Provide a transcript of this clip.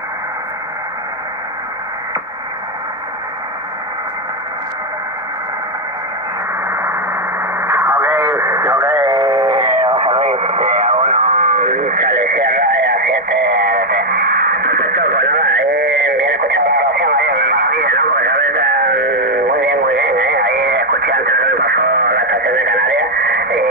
Ok, José Luis, A1 Charlie Sierra, A7 T. Perfecto, pues nada, ahí bien escuchado la grabación, ahí me maravilla, ¿no? Pues ya ves, muy bien, ¿eh? Ahí escuché antes lo que me pasó la estación de Canarias.